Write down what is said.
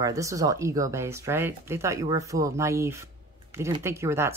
This was all ego-based, right? They thought you were a fool, naive. They didn't think you were that